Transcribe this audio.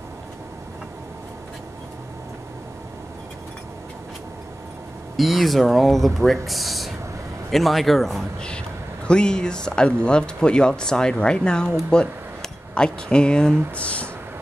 These are all the bricks in my garage. Please, I'd love to put you outside right now, but I can't.